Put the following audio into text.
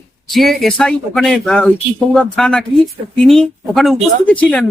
যে এসআই ওখানে সৌরভ ঝা নাকি, তিনি ওখানে উপস্থিত ছিলেন।